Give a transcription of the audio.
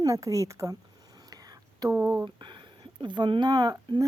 Квітка, то вона не